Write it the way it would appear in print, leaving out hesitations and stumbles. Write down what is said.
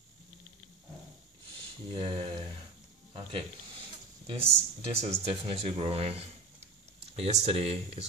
Yeah, okay, this is definitely growing. Yesterday it